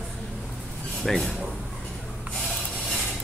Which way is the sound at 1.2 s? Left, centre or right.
Centre.